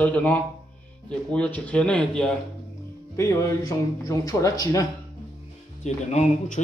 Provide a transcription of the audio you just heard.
Cho nó thì cô yêu chỉ khi này thì bây giờ dùng chỗ đó chỉ nè, thì để nó cũng.